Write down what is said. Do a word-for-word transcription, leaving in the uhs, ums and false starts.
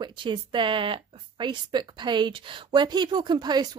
which is their Facebook page where people can post.